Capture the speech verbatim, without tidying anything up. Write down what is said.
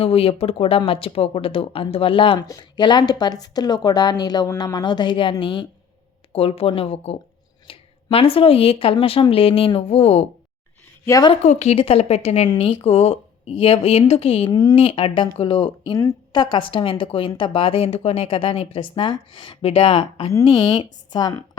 నువ్వు ఎప్పుడు కూడా మర్చిపోకూడదు. అందువల్ల ఎలాంటి పరిస్థితుల్లో కూడా నీలో ఉన్న మనోధైర్యాన్ని కోల్పోనివ్వకు. మనసులో ఏ కల్మషం లేని నువ్వు, ఎవరకు కీడు తలపెట్టిన నీకు ఎందుకు ఇన్ని అడ్డంకులు, ఇంత కష్టం ఎందుకు, ఇంత బాధ ఎందుకు అనే కదా నీ ప్రశ్న. బిడ్డ, అన్నీ.